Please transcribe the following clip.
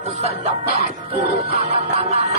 Sa labas, puro kakatangahan.